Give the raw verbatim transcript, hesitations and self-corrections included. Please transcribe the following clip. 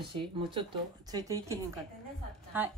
し、もうちょっとついていけへんかった。はい。